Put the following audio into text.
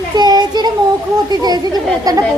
ചേച്ചിയുടെ മൂക്ക് കുത്തി ചേച്ചിക്ക് പൂത്തന്റെ.